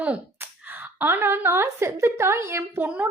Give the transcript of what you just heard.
ஆனா நான் செத்துட்டா என் பொண்ணோட.